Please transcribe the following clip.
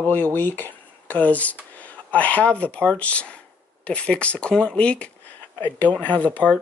Probably a week, because I have the parts to fix the coolant leak. I don't have the part.